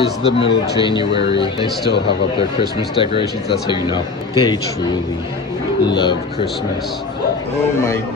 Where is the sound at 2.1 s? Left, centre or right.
Centre.